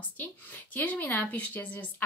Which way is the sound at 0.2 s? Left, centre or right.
Left.